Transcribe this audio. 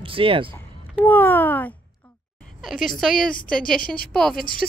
Yes. Why? Wiesz co, jest 10 po, więc wszyscy.